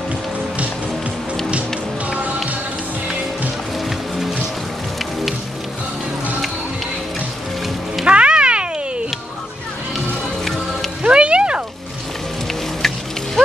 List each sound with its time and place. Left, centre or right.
8.0 s cat: right
10.4 s music: centre
11.0 s music: right
12.8 s music: centre